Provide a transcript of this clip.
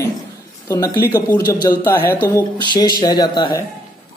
तो नकली कपूर जब जलता है तो वो शेष रह जाता है।